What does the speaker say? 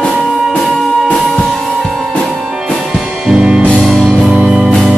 (no speech)